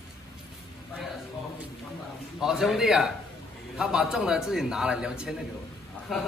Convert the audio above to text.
好兄弟啊，他把重的自己拿来，聊钱的给我。